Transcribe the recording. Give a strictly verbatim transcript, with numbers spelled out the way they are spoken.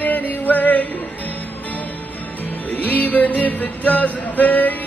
Anyway, even if it doesn't pay.